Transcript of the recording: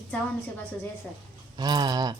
જવાનું છે પાછું જેસર. હા.